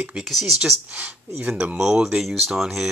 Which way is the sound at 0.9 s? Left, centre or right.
Right.